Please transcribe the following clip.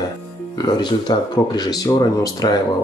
Но результат проб режиссера не устраивал.